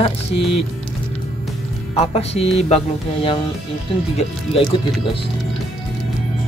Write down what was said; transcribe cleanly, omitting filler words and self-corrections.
Si apa si baglognya yang itu tidak ikut gitu guys.